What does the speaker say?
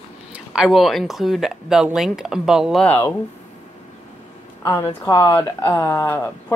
I will include the link below. It's called